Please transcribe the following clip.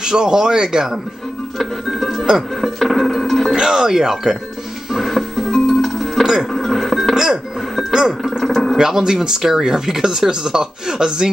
Ahoy again. Oh, yeah, okay. That one's even scarier because there's a